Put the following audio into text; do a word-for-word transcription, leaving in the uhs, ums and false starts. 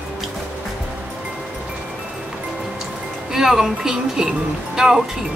呢個咁偏甜，一個好甜。